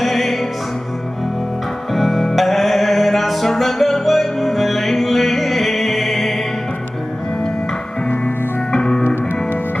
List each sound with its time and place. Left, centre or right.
0.0 s opera: centre
2.0 s music: centre
8.7 s music: left